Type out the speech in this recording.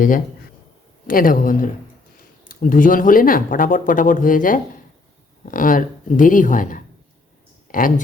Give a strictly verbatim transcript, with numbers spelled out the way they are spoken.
যায়। এ দেখো বন্ধুরা, দুজন হলে না পটাপট পটাপট হয়ে যায়, আর দেরি হয় না। এক।